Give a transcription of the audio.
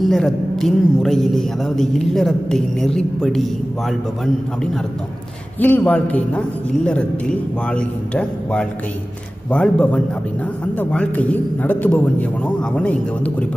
இல்லறத்தின் முறையிலே, அதாவது இல்லறத்தை நெறிப்படி வாழ்பவன் அப்படின்னு அர்த்தம். இல் வாழ்க்கைனா இல்லறத்தில் வாழ்கின்ற வாழ்க்கை. வாழ்பவன் அப்படின்னா அந்த வாழ்க்கையை நடத்துபவன் எவனோ அவனை இங்கே வந்து குறிப்பிட.